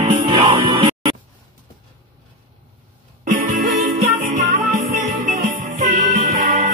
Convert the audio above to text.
He's just gotta sing this song.